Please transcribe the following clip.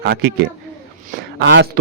আখিকে। আজ।